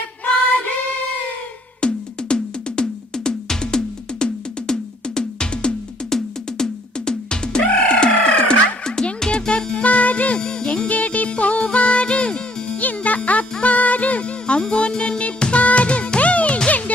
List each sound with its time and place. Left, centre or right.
1.8 s music: left
6.0 s music: centre
9.8 s music: left
10.4 s music: left
10.9 s music: left
12.8 s music: left
14.6 s music: left